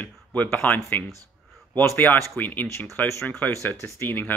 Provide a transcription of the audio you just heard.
were behind things. Was the Ice Queen inching closer and closer to stealing her